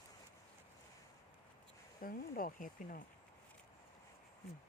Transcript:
เบิ่งดอกเห็ดพี่น้อง